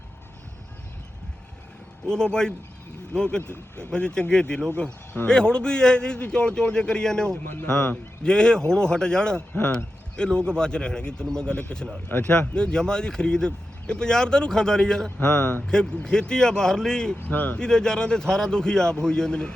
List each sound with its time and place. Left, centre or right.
2.0 s speech: centre
12.0 s speech: left
12.3 s speech: centre
15.3 s speech: left
15.6 s speech: centre
17.2 s speech: left
17.6 s speech: centre